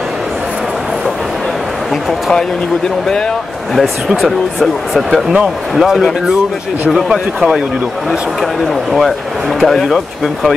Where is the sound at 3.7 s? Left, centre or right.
Centre.